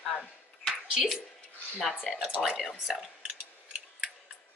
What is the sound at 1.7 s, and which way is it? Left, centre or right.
Speech, centre.